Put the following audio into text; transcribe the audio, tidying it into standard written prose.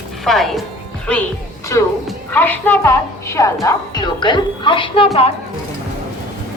532 Hasnabad Sealdah local Hasnabad.